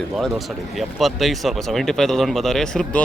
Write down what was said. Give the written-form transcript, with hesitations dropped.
ಭಾಳ ದೊಡ್ಡ ಸೈಡ್ ಇದೆ. 75,000 ರೂಪಾಯಿ, 75,000 बता रहे सिर्फ दो.